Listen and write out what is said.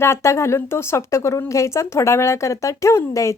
आता घालून तो सॉफ्ट करून घ्यायचा आणि थोडा वेळाकरता ठेवून द्यायचा.